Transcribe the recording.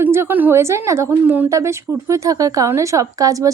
যখন হয়ে যায় না, তখন মনটা বেশ ফুরফুরে থাকার কারণে সব কাজ বাজ।